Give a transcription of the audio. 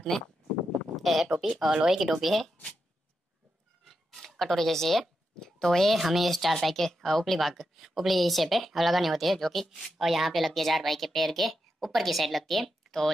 में ये टोपी लोहे की टोपी है, कटोरी जैसी है। तो ये हमें इस चारपाई के ऊपरी भाग, ऊपरी हिस्से पे लगानी होती है, जो कि यहाँ पे लगती है, चारपाई के पैर के ऊपर की साइड लगती है। तो।